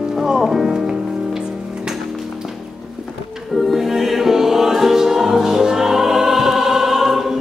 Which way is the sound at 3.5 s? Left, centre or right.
Centre.